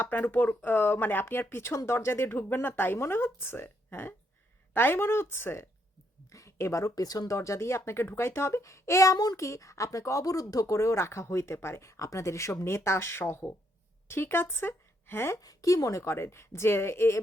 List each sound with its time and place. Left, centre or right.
0.0 s speech: left
6.3 s speech: left
9.1 s a child's voice: left
9.4 s a woman's voice: left
15.4 s speech: left